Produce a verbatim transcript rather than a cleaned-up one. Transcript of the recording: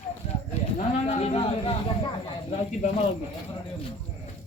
না না না না, না, বেমার লাগবে।